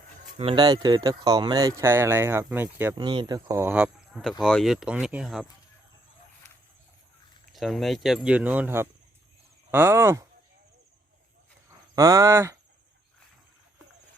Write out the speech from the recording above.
มันได้ถือตะขอไม่ได้ใช้อะไรครับ ไม่เจ็บนี่ตะขอครับ ตะขออยู่ตรงนี้ครับ ส่วนไม่เจ็บอยู่นู้นครับ เอา มา